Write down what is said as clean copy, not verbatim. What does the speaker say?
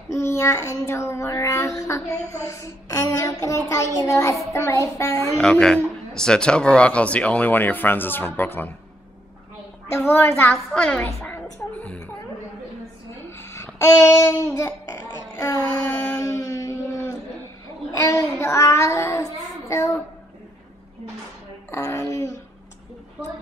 Mia and Tova. And how can I tell you the rest of my friends? Okay. So Tova Rockwell is the only one of your friends that's from Brooklyn. Devorah is also one of my friends from Brooklyn. And also,